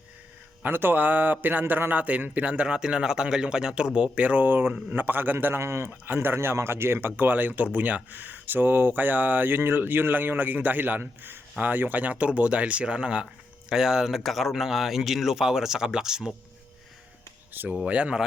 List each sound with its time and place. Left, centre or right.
0.6 s a man's voice: right; by 16.3 s centre
17.5 s speech: right
17.7 s speech: centre